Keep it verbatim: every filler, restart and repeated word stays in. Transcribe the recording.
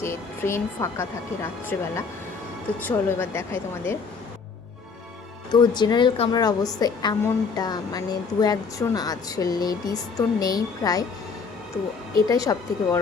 যে ট্রেন ফাঁকা থাকে রাত্রেবেলা। তো চলো এবার দেখাই তোমাদের। তো জেনারেল কামরার অবস্থা এমনটা, মানে দু একজন আছে, লেডিস তো নেই প্রায়। তো এটাই সব থেকে বড়।